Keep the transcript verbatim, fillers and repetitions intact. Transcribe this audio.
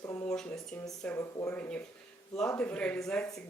Спроможності місцевих органів влади в реалізації.